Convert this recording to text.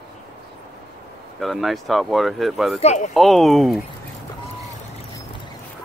Got a nice topwater hit by the oh!